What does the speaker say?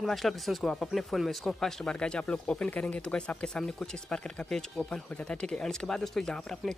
Master application को आप अपने फोन में इसको फर्स्ट बार गाइस आप लोग ओपन करेंगे तो गाइस आपके सामने कुछ इस प्रकार का पेज ओपन हो जाता है, ठीक है। एंड इसके बाद दोस्तों यहाँ पर अपने